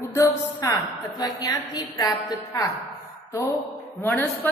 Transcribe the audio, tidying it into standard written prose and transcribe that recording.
ઉદ્ભવ સ્થાન અથવા ક્યાંથી પ્રાપ્ત થાય? તો વનસ્પતિ.